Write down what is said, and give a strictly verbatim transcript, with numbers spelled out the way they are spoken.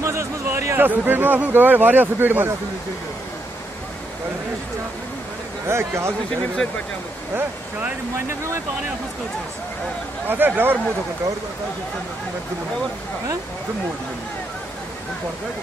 منٛز ٲسمٕژ واریاہ۔ سپیڈ منٛز ٲسمٕژ گٲڑۍ، واریاہ سپیڈ منٛز۔ ہے کیٛاہ حظ۔ شاید مانکھ نا وۄنۍ پانے اَتھ منٛز کٔژ ٲسۍ۔ اَتھ ہے ڈرایور موٗد، ڈرایور۔ زٕ موٗدۍ۔